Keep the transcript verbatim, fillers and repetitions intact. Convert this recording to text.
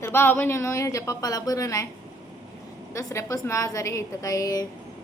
तर भावा बहिणीनं, ह्याच्या पप्पाला बरं नाही, दसऱ्यापासून आजारी आहे. तर काय.